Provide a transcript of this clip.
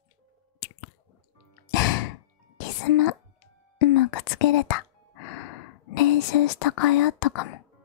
キスマ、うまくつけれた。練習した甲斐あったかも。